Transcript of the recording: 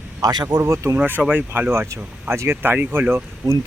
আশা করব তোমরা সবাই ভালো আছো। আজকের তারিখ হলো।